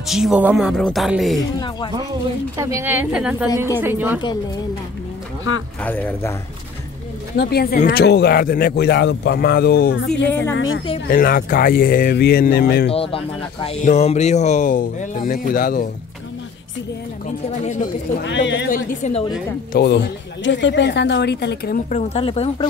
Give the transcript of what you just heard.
Chivo, vamos a preguntarle. También en San Antonio un señor. Que lee la mente. Ah, de verdad. No piense nada. Sugar, tené cuidado, pamado. Si lee la mente. En la calle viene. Todos vamos a la calle. No, hombre, hijo, tené cuidado. Si lee la mente va a leer lo que estoy diciendo ahorita. Todo. Yo estoy pensando ahorita, le queremos preguntar, ¿le podemos preguntar?